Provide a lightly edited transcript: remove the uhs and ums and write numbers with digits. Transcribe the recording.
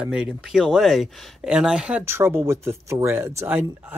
I made in PLA, and I had trouble with the threads. I